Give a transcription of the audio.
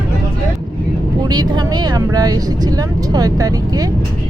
পুরীধামে আমরা এসেছিলাম 6 তারিখে।